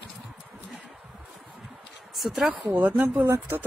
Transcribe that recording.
С утра холодно было, кто-то